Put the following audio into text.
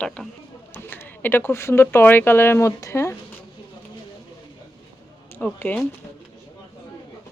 টাকা। এটা খুব সুন্দর টরে কালারের মধ্যে। ওকে।